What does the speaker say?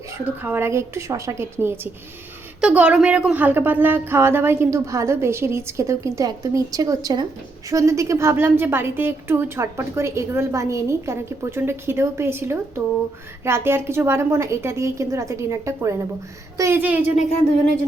শুধু খাওয়ার আগে একটু শসা কেটে নিয়েছি। তো গরমে এরকম হালকা পাতলা খাওয়া দাওয়াই কিন্তু ভালো, বেশি রিচ খেতেও কিন্তু একদমই ইচ্ছে করছে না। সন্ধ্যের দিকে ভাবলাম যে বাড়িতে একটু ঝটপট করে এগরোল বানিয়ে নিই, কেন কি প্রচণ্ড খিদেও পেয়েছিল। তো রাতে আর কিছু বানাবো না, এটা দিয়েই কিন্তু রাতে ডিনারটা করে নেবো। তো এই যে এই জন্য এখানে দুজনের জন্য।